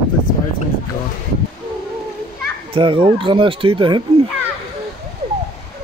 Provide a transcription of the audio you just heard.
22 Grad. Der Roadrunner steht da hinten.